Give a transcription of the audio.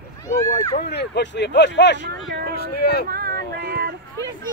Go, White, turn it. Push, Leah, push, push. Come on, girls. Push, Leah. Come on, Red.